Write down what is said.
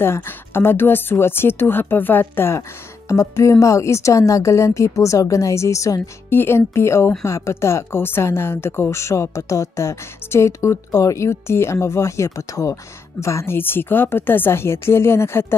ta ama duasu a chhietuh hapa vâta, ama pyh mo Eastern Nagaland People's Organisation, ENPO hmâpa ta kô 2010 tawhta statehood or UT ama vaw hiah pathao. Vâhnei chhi kawpa ta za hiatlia liana khata.